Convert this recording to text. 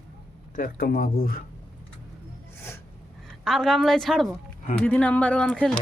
এটা একটা মাগুর। আর গামলায় ছাড়বো? দিদি নাম্বার 1 খেলছে।